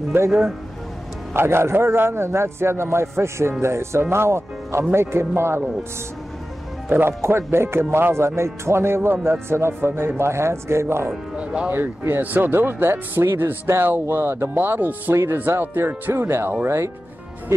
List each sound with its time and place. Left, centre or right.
0.1 s speech: right
1.3 s speech: right
6.9 s speech: right
7.2 s speech: right
11.1 s speech: centre
12.2 s speech: right
14.6 s speech: right
15.5 s speech: right
16.6 s speech: right